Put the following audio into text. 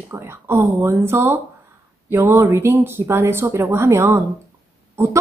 거예요. 원서 영어 reading 기반의 수업이라고 하면 어떤